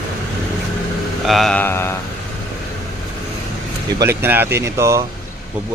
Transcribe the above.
Ibalik na natin ito.